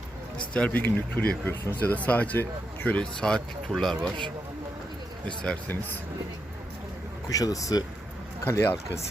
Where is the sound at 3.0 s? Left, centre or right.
Centre.